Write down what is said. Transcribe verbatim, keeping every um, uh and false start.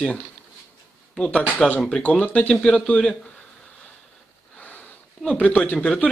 Ну, так скажем, при комнатной температуре. Ну, при той температуре,